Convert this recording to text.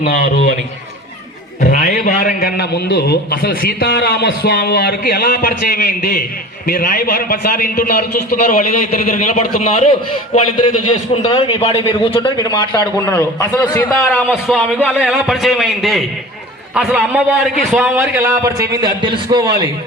అని. రాయబారం కన్నా ముందు అసలు సీతారామస్వామి వారికి ఎలా పరిచయం అయింది? మీరు రాయబారం పదిసార్లు వింటున్నారు, చూస్తున్నారు, వాళ్ళు ఏదో ఇద్దరిద్దరు నిలబడుతున్నారు, వాళ్ళిద్దరు ఏదో చేసుకుంటున్నారు, మీ పాడి మీరు కూర్చుంటారు, మీరు మాట్లాడుకుంటున్నారు. అసలు సీతారామస్వామికి అలా ఎలా పరిచయం అయింది? అసలు అమ్మవారికి స్వామివారికి ఎలా పరిచయం అయింది అది తెలుసుకోవాలి.